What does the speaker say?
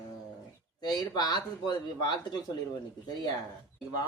சரி, பார்த்தது போதும். வாழ்த்துக்கள் சொல்லிடுவேன் இன்னைக்கு, சரியா? இன்னைக்கு.